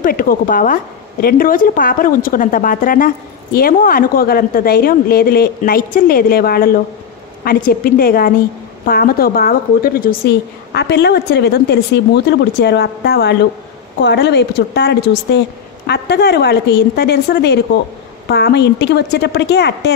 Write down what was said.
పెట్టుకోకు బావా, 2 రోజులు పాపను ఉంచుకున్నంత మాత్రాన ఏమో అనుకోగలంత ధైర్యం లేదులే, నైత్యం లేదులే వాళ్ళల్లో అని చెప్పిందే గాని పామతో బావ కూతురు చూసి ఆ పిల్ల వచ్చిన విధం తెలిసి మూతులు ముడిచారు అత్త వాళ్ళు. కోడల వైపు చుట్టాలని చూస్తే అత్తగారు వాళ్ళకి ఇంత నిరసన దేనికో. పామ ఇంటికి వచ్చేటప్పటికే అట్టే.